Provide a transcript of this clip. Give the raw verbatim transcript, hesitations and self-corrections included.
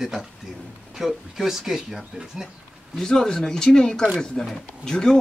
てたっていう教、教室形式じゃなくてですね。実はですね、いちねんいっかげつでね、授業。